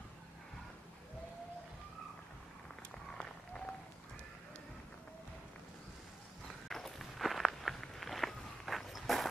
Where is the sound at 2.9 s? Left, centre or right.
Centre.